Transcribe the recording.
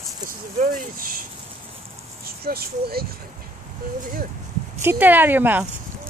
This is a very stressful egg hunt. Right over here. Get that out of your mouth.